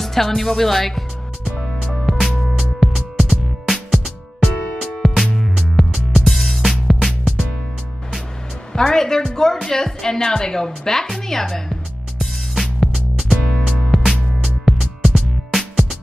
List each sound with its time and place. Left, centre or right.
0.0 s speech: centre
2.0 s music: centre
8.7 s speech: centre
9.7 s music: centre